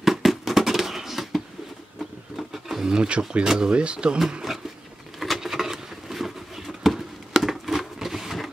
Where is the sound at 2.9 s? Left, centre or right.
Centre.